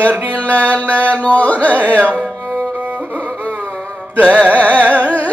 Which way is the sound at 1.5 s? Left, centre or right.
Right.